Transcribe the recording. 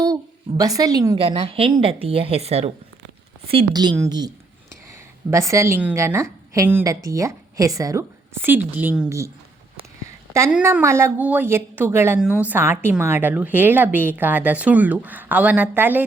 ಬಸಲಿಂಗನ ಹೆಂಡತಿಯ ಹೆಸರು ಸಿದ್ಲಿಂಗಿ. ಬಸಲಿಂಗನ ಹೆಂಡತಿಯ ಹೆಸರು ಸಿದ್ಲಿಂಗಿ. ತನ್ನ ಮಲಗುವ ಎತ್ತುಗಳನ್ನು ಸಾಟಿ ಮಾಡಲು ಹೇಳಬೇಕಾದ ಸುಳ್ಳು ಅವನ ತಲೆ.